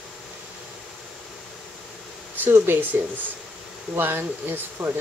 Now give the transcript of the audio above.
Two basins. One is for the